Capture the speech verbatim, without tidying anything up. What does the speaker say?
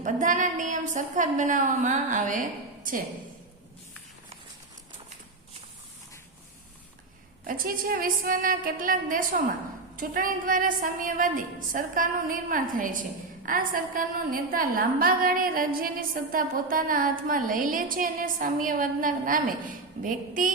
બધાના નિયમ સરખા જ બનાવવામાં આવે છે. પછી છે, વિશ્વના કેટલાક દેશોમાં ચૂંટણી દ્વારા સામ્યવાદી સરકારનું નિર્માણ થાય છે. આ સરકારનો નેતા લાંબા ગાળે રાજ્યની સત્તા પોતાના હાથમાં લઈ લે છે અને સામ્યવાદના નામે વ્યક્તિ.